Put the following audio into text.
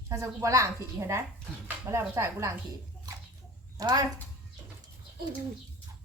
ถ้าจะกูบ่ล้างขี้ให้ได้ บ่แล้วบ่ใช่กูล้างขี้ เฮ้ย